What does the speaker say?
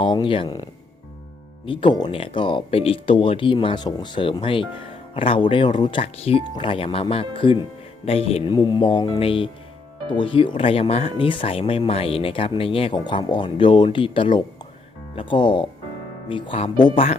องอย่าง นิโกะเนี่ยก็เป็นอีกตัวที่มาส่งเสริมให้เราได้รู้จักฮิรายามะมากขึ้น ได้เห็นมุมมองใน ตัวฮิรายามะนิสัยใหม่ๆนะครับในแง่ของความอ่อนโยนที่ตลก แล้วก็ มีความโบ๊ะบะ